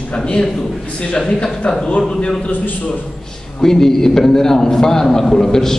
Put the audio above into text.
Medicamento que seja recaptador do neurotransmissor. Quindi prenderà un farmaco la persona.